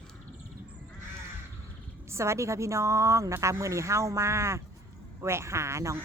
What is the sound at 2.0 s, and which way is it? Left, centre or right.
Speech, right.